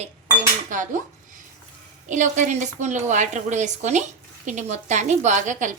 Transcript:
ఎక్కువ ఏం కాదు. ఇలా ఒక 2 స్పూన్లు వాటర్ కూడా వేసుకొని పిండి మొత్తాన్ని బాగా కలిపి.